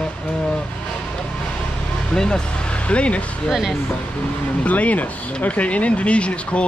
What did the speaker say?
Blenus. Blenus? Yeah, Blenus. In Indonesia. Blenus. Okay, in Indonesian it's called